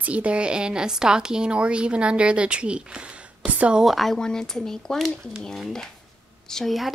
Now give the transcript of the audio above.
Either in a stocking or even under the tree. So I wanted to make one and show you how to.